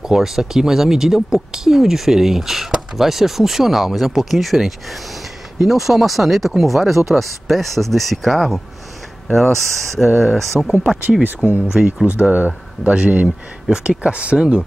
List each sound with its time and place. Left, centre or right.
0.0 s speech: centre
11.2 s speech: right
11.6 s speech: centre
12.1 s speech: right